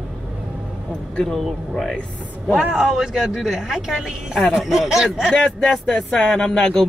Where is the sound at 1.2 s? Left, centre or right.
Centre.